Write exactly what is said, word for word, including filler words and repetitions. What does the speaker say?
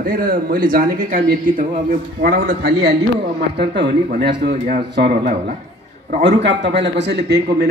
र मैले जानेकै काम यति त हो, अब यो पढाउन थालिहालियो, अब मास्टर त हो नि भने जस्तो यहाँ सरहरूलाई होला। र अरू काम तपाईँलाई कसैले ब्याङ्कको।